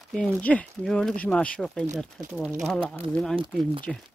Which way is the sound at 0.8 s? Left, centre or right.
Centre.